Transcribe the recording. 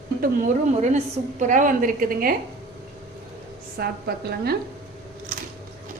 மொறு மொறுன்னு சூப்பராக வந்திருக்குதுங்க. சாப்பிட்டு பார்க்கலாங்க.